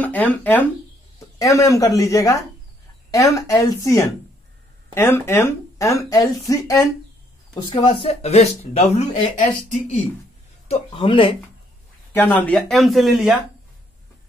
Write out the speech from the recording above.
M M, तो M M कर लीजिएगा, MLCN, M M MLCN। उसके बाद से वेस्ट, WASTE। तो हमने क्या नाम लिया, एम से ले लिया।